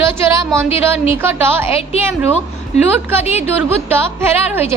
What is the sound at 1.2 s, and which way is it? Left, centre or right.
Speech, centre.